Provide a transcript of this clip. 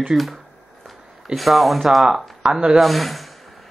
YouTube. Ich war unter anderem.